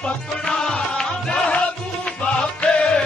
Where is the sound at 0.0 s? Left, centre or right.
Left.